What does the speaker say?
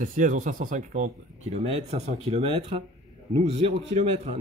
Celles-ci, elles ont 550 km, 500 km. Nous, 0 km.